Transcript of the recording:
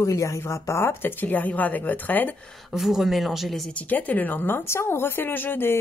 Il n'y arrivera pas, peut-être qu'il y arrivera avec votre aide. Vous remélangez les étiquettes et le lendemain, tiens, on refait le jeu des